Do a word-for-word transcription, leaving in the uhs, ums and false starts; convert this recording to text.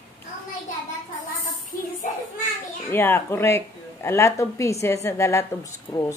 Oh my God, that's a lot of pieces, Mommy. Yeah, correct. A lot of pieces and a lot of screws.